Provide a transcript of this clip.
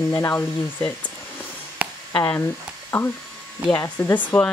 And then I'll use it. Oh yeah, so this one.